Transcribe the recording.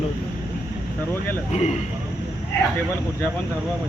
सर्व गेलं, टेबल खुर्च्या पण सर्व.